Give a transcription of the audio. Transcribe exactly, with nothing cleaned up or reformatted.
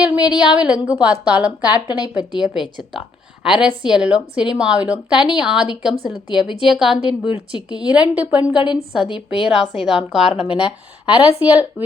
மீடியாவில் எங்கு பார்த்தாலும் கேப்டனை பற்றிய பேச்சுத்தான். அரசியலிலும் சினிமாவிலும் தனி ஆதிக்கம் செலுத்திய விஜயகாந்தின் வீழ்ச்சிக்கு இரண்டு பெண்களின் சதி, பேராசைதான் காரணம் என அரசியல்.